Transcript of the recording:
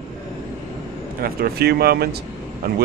And after a few moments, and